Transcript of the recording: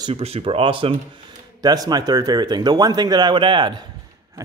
Super, super awesome. That's my third favorite thing. The one thing that I would add, I